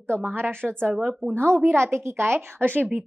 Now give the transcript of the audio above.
महाराष्ट्र चळवळ पुन्हा उभी राहते की काय अशी भीती.